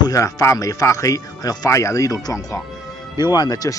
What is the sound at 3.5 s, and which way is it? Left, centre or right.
Speech, left.